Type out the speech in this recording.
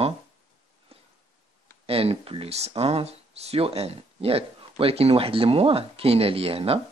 N plus 1 sur n، ياك؟ ولكن واحد ال moins كاينه ليا هنا.